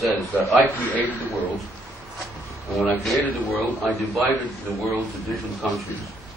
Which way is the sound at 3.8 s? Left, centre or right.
Centre.